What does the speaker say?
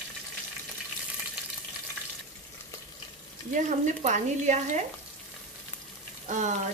ये हमने पानी लिया है।